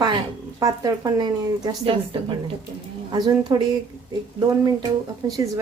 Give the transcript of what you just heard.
पातळ पण नाही आणि जास्त घट्ट पण नाही. घट्ट पण नाही. अजून थोडी 1-2 मिनटं आपण शिजवायचं.